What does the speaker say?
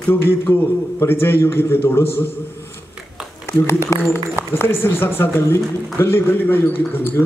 त्यो गीतको परिचय यो गीतले तोडोस्। यो गीतको जसरी शीर्षक छ गल्ली, गल्ली गल्लीमा यो गीत घुम्थ्यो।